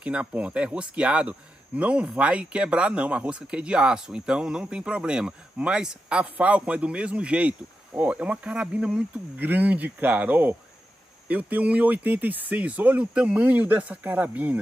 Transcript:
Aqui na ponta é rosqueado, não vai quebrar não, a rosca aqui é de aço, então não tem problema. Mas a Falcon é do mesmo jeito. Ó, é uma carabina muito grande, cara, ó. Eu tenho 1,86, olha o tamanho dessa carabina.